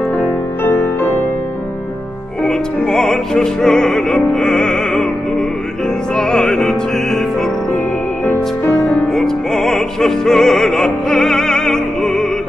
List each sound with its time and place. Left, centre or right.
0.2 s music: left
2.4 s music: centre
6.1 s music: centre
8.6 s music: centre